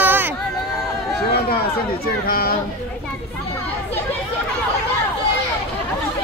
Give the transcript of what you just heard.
希望大家身体健康。